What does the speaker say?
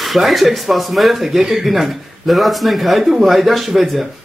Բա ինչ եք սպասում, երեխեք, եկեք գնանք, լրացնենք հայտը ու հայդա Շվեդիա։